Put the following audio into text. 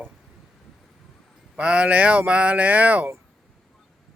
มาแล้วมาแล้ว